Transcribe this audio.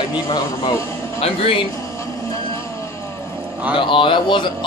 I need my own remote. I'm green. No, oh, that wasn't.